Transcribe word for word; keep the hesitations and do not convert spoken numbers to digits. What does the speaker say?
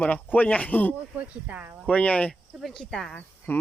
บ่เนาะคุ้ยใหญ่ โอ้ยคุยขี้ตาวะ คุ้ยใหญ่ คือเป็นขี้ตา